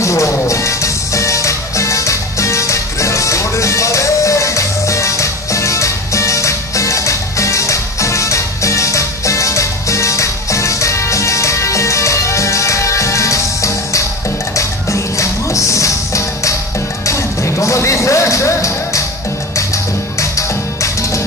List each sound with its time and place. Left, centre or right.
0.0 s music: left